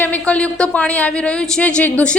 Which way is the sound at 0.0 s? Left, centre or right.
Centre.